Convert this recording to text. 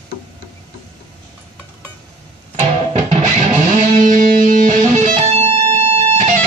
(no speech)